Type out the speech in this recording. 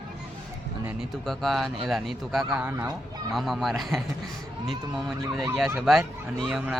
અને નીતુ કાકા અને એલા નીતુ કાકા આના હો મામા મારા નીતુ મામાની બધા ગયા છે બહાર અને એ હમણાં.